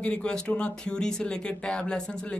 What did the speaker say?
की रिक्वेस्ट हो ना, थ्योरी से लेकर टैब लेसन से लेकर।